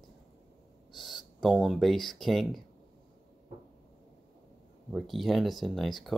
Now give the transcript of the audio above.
Stolen Base King. Rickey Henderson, nice card.